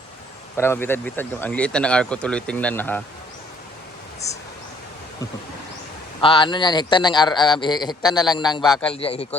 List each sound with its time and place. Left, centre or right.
0.5 s speech: centre
6.2 s a man's voice: centre
8.6 s speech: centre
8.9 s a man's voice: left